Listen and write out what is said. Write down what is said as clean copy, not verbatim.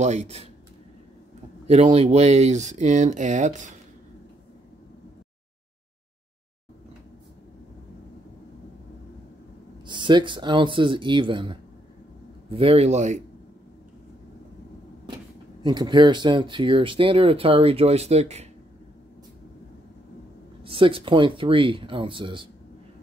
Light. It only weighs in at 6 ounces even. Very light in comparison to your standard Atari joystick, 6.3 ounces.